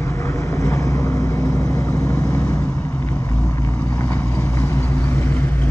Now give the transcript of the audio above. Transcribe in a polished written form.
(no speech)